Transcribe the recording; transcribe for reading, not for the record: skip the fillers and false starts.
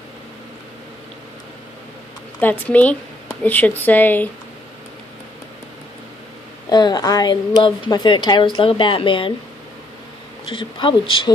That's me. It should say, I love my favorite title is Lego Batman. Which I should probably change.